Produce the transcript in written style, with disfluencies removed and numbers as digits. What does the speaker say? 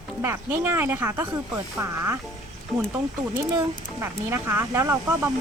แบบง่ายๆเลยค่ะ ก็คือเปิดฝา หมุนตรงตูดนิดนึงแบบนี้นะคะ แล้วเราก็บำ